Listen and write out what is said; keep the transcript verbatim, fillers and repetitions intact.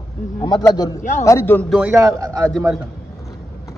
A matelas jɔ. Yawɔ. Bari don don i ka a démarrer tan.